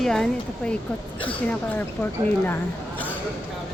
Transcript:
Yan, ito pa ikot sa pinaka-airport nila.